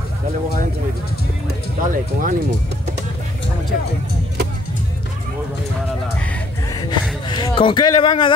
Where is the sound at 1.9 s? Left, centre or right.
Right.